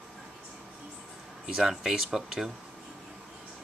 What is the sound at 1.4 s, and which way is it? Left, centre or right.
Speech, centre.